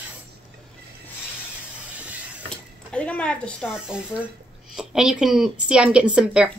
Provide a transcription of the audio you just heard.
I think I might have to start over. And you can see I'm getting some